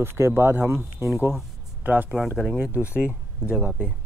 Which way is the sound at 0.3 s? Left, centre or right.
Right.